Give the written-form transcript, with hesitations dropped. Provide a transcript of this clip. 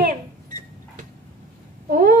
Oh.